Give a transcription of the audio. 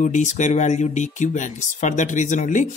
D square value, D cube values. For that reason only